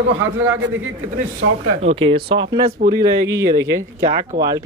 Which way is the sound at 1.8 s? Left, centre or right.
Right.